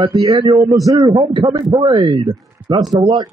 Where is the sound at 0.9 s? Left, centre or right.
Right.